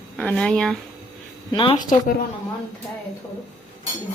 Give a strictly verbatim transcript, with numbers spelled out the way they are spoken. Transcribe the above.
અને અહીંયા નાસ્તો કરવાનો મન થાય થોડું.